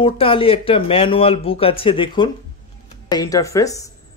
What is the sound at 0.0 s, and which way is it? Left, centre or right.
A man's voice, centre.